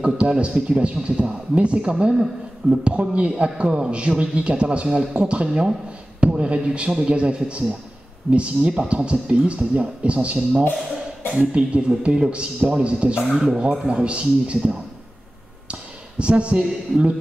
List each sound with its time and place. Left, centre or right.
0.0 s a man's voice: right
4.8 s a man's voice: centre
15.7 s a sound: right